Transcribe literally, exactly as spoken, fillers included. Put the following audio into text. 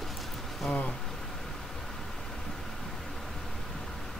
آه.